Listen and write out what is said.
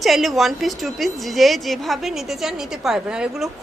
চাইলে one piece, two piece যে যেভাবে নিতে চান নিতে পারবেন। আর এগুলো।